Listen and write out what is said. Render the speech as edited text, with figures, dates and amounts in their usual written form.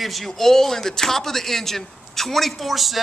Gives you oil in the top of the engine 24/7.